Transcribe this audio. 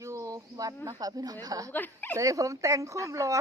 อยู่วัดนะคะพี่น้องค่ะใส่ผมแต่งคุ้มรอ